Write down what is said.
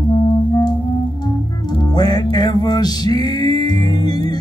Wherever she